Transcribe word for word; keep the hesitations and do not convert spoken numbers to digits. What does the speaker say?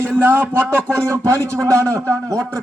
എല്ലാ പ്രോട്ടോകോളുകളും പാലിച്ചുകൊണ്ടാണ് വോട്ടർ.